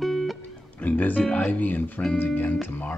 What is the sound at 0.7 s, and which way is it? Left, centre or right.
Speech, left.